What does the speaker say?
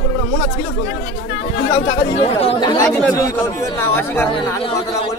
মোনা ছিল, কিন্তু আমি টাকা দিয়ে।